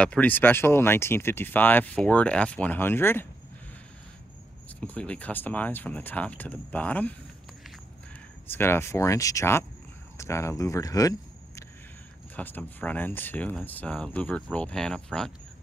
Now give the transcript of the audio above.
A pretty special 1955 Ford F100. It's completely customized from the top to the bottom. It's got a 4-inch chop. It's got a louvered hood. Custom front end too. That's a louvered roll pan up front.